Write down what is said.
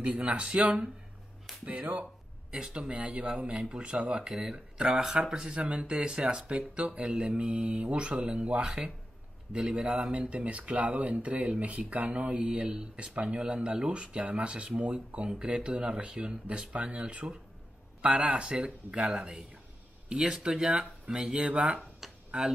Indignación, pero esto me ha llevado, me ha impulsado a querer trabajar precisamente ese aspecto, el de mi uso del lenguaje deliberadamente mezclado entre el mexicano y el español andaluz, que además es muy concreto de una región de España al sur, para hacer gala de ello. Y esto ya me lleva al